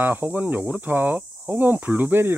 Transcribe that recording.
혹은 요구르트 혹은 블루베리.